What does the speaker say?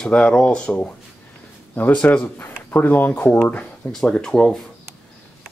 To that also. Now this has a pretty long cord. I think it's like a 12.